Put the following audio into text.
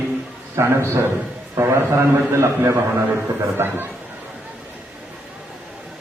Sanap sir Pawar सरांबद्दल आपल्या भावना व्यक्त करत आहेत.